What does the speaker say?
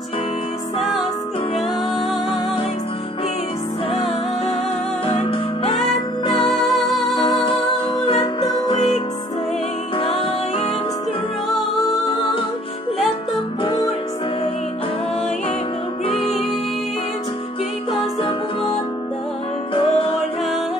Jesus Christ, His Son. And now let the weak say, I am strong. Let the poor say, I am rich, because of what the Lord has.